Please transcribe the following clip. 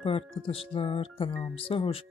Arkadaşlar, kanalımıza hoş